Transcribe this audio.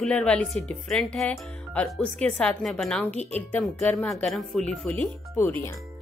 Regular वाली से different है। और उसके साथ मैं बनाऊंगी एकदम गर्मा गर्म फूली फूली पूरियाँ।